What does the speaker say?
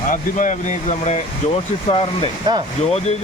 ആദ്യമായി അഭിനയിച്ചത് നമ്മുടെ ജോഷി സാറിന്റെ ജോജു.